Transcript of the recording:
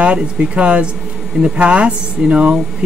It's because in the past, you know,